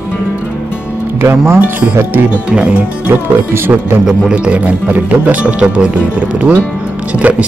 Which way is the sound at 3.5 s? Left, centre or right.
Right.